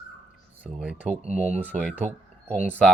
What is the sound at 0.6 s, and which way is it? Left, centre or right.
Speech, centre.